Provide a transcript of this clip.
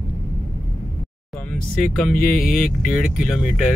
कम से कम ये 1-1.5 किलोमीटर।